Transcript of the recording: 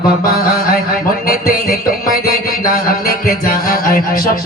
বাবা, মনেতে তোমার নাম লিখে যায়।